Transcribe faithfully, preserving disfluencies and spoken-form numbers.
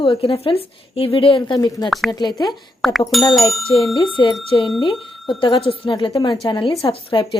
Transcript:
ఓకేనా ఫ్రెండ్స్, ఈ వీడియో కనుక మీకు నచ్చినట్లయితే తప్పకుండా లైక్ చేయండి, షేర్ చేయండి. కొత్తగా చూస్తున్నట్లయితే మన ఛానల్ని సబ్స్క్రైబ్.